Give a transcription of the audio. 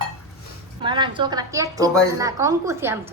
મારા છોકરા કે તો ભાઈ- કંકુથી આમ.